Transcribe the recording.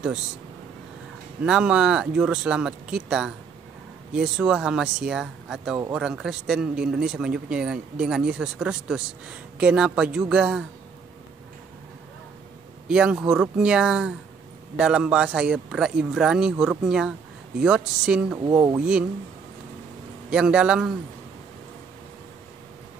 Kristus. Nama juru selamat kita Yeshua HaMashiach, atau orang Kristen di Indonesia menyebutnya dengan Yesus Kristus. Kenapa juga yang hurufnya dalam bahasa Ibrani hurufnya Yod Sin Waw Yin, yang dalam